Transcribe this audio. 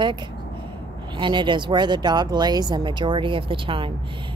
And it is where the dog lays a majority of the time.